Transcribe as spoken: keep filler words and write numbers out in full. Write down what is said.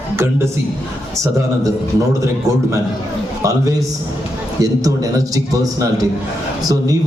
ಗಂಡಸಿ ಸದಾನಂದ್ ನೋಡಿದ್ರೆ gold man always, ಎಂತ ಒಂದು energetic personality. So ನೀವು.